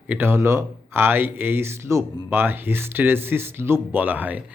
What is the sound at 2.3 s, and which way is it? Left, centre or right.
Speech, right.